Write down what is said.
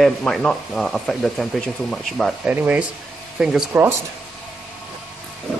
Might not affect the temperature too much, but anyways, fingers crossed.